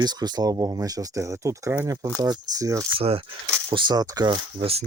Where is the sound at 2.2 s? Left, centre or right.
Right.